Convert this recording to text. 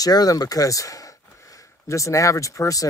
Share them because I'm just an average person.